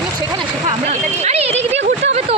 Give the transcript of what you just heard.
শেখা না শেখা, আমরা এটা দিয়ে আরে এদিক দিয়ে ঘুরতে হবে তো।